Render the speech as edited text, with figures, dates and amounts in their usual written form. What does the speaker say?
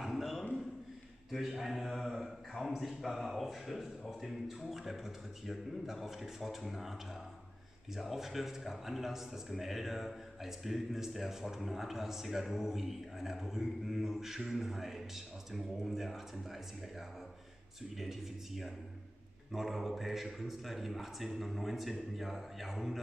Anderem durch eine kaum sichtbare Aufschrift auf dem Tuch der Porträtierten. Darauf steht Fortunata. Diese Aufschrift gab Anlass, das Gemälde als Bildnis der Fortunata Segadori, einer berühmten Schönheit aus dem Rom der 1830er Jahre, zu identifizieren. Nordeuropäische Künstler, die im 18. und 19. Jahrhundert